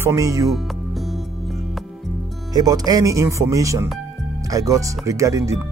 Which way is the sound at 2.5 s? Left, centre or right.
Centre.